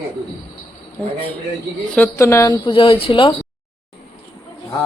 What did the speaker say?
সত্যনারায়ণ পুজো হয়েছিল।